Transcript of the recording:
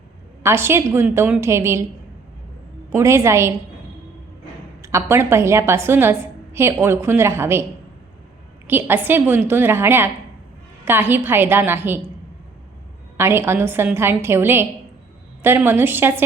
आशेत गुंतवून ठेवील, पुढे जाईल. आपण पहिल्यापासूनच हे ओळखून राहावे की असे गुंतून राहण्यात काही फायदा नाही आणि अनुसंधान ठेवले तर मनुष्याचे.